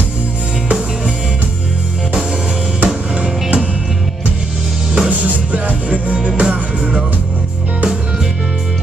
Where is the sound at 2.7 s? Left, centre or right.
Right.